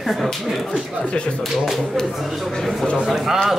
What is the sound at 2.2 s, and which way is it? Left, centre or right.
Speech, centre.